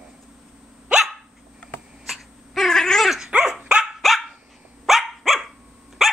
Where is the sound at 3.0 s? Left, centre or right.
Centre.